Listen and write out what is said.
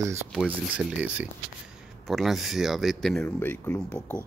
Después del CLS, por la necesidad de tener un vehículo un poco